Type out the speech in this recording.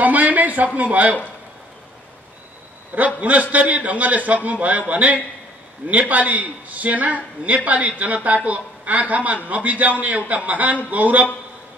समयमै सक्नुभयो र गुणस्तरीय ढङ्गले सक्नुभयो भने नेपाली सेना नेपाली जनताको आँखामा नबिजाउने एउटा महान गौरव।